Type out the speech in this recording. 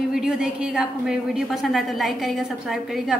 Video देखिएगा, आपको मेरी वीडियो पसंद आए तो लाइक करिएगा, सब्सक्राइब करिएगा।